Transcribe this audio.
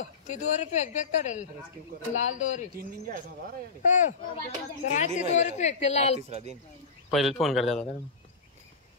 ती दोरी fake fake तडेल लाल दोरी. 3 दिन. हो. रात्री दोरी फेकते लाल. तिसरा दिन. पहिले फोन कर दादा.